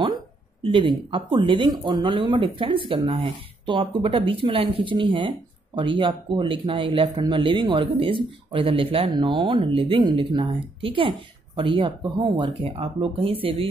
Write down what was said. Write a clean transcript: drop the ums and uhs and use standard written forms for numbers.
Living. आपको living और non living में डिफरेंस करना है, तो आपको बेटा बीच में लाइन खींचनी है और ये आपको लिखना है लेफ्ट हैंड में लिविंग ऑर्गेनिज्म और इधर लिखना है नॉन लिविंग लिखना है, ठीक है। और ये आपका होमवर्क है, आप लोग कहीं से भी।